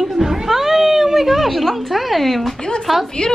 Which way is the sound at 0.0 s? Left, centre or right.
Centre.